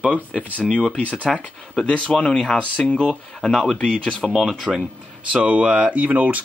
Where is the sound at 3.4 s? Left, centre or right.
Centre.